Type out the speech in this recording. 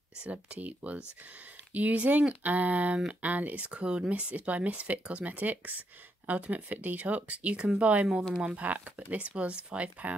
celebrity was using, and it's called it's by Misfit Cosmetics, Ultimate Foot Detox. You can buy more than one pack, but this was £5.